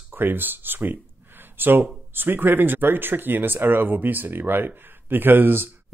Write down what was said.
Craves sweet. So sweet cravings are very tricky in this era of obesity, right? Because